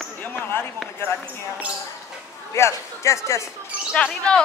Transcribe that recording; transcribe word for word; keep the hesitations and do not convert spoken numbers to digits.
Dia mah lari mau ngejar adiknya yang lihat, Ces, Ces. Cari lo.